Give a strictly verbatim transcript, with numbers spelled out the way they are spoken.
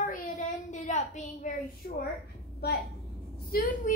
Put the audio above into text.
Sorry it ended up being very short, but soon we